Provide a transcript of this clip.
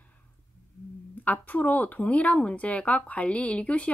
앞으로 동일한 문제가 관리 1교시